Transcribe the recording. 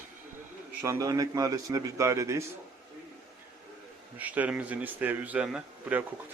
Şu anda Örnek Mahallesi'nde bir dairedeyiz. Müşterimizin isteği üzerine buraya koku